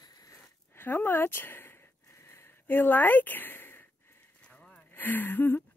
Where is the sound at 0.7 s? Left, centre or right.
Left.